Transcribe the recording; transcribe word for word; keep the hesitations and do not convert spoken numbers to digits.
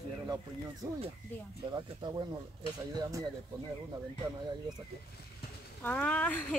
Quiero la opinión suya. Dígame. ¿Verdad que está bueno esa idea mía de poner una ventana allá y dos aquí? Ah,